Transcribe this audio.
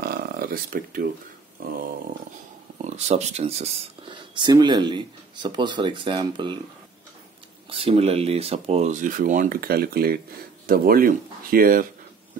respective substances. Similarly, suppose for example, suppose if you want to calculate the volume, here.